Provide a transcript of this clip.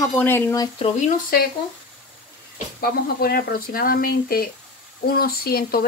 Vamos a poner nuestro vino seco. Vamos a poner aproximadamente unos 120.